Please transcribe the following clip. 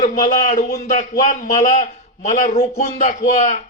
मला अडवून दाखवा, मला रोखून दाखवा.